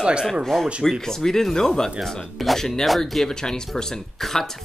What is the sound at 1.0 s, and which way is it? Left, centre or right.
Speech, centre.